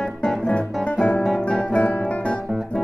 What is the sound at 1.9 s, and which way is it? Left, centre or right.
Guitar, left.